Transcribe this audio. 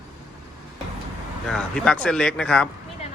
พี่ปักเส้นเล็กนะครับ มีแต่